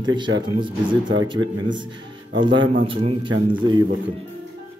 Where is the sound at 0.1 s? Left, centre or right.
Centre.